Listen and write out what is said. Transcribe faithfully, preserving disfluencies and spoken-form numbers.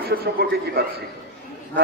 সম্পর্কে কি পাচ্ছি?